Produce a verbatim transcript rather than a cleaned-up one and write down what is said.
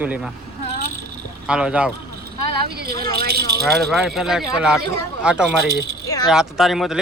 ચૂલીમાં. હાલો જાઓ. હાલ આવી જજો વેલો વાડીમાં. ભાઈ ભાઈ, પેલા એક પેલા આટો આટો મારી. એ આ તો તારી મત.